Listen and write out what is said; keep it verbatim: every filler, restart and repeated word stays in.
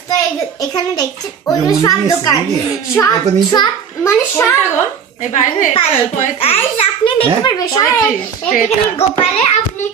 তো এ- এখানে দেখছেন ওইগুলো সব দোকান, সব সব মানে সব এই বাইরে। এই আপনি দেখতে পারবেন সব এখানে গোপালে আপনি।